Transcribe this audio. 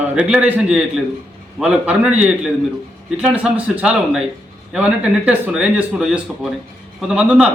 Regularisation చేయట్లేదు, వాళ్ళకి permanent చేయట్లేదు మీరు. ఇట్లాంటి సమస్యలు చాలా ఉన్నాయి. ఏమనంటే నెట్టేస్తున్నారు, ఏం చేసుకుంటావు చేసుకోపోని కొంతమంది ఉన్నారు.